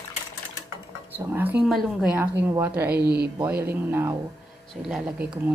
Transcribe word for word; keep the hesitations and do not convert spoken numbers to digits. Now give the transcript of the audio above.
So, ang aking malunggay, ang aking water ay boiling now. So, ilalagay ko muna.